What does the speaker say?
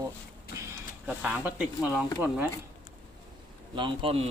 กระถางพลาสติกมารองก้นไว้ รองก้น